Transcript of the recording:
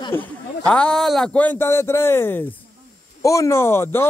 A la cuenta de tres. 1, 2.